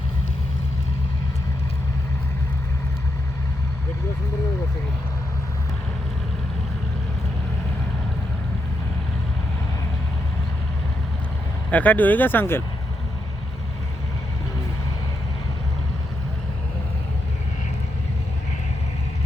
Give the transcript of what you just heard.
গেটগুলো সুন্দর করে করছে কিন্তু। একাডি হয়ে গেছে আঙ্কেল।